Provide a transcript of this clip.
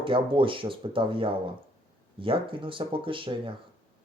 Або що? Спитав Ява. Я кинувся по кишенях.